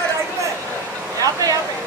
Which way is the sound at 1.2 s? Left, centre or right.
Right.